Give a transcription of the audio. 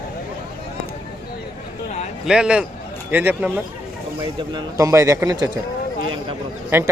లేదు లేదు. ఏం చెప్పినాం? 95. ఎక్కడి నుంచి వచ్చారు?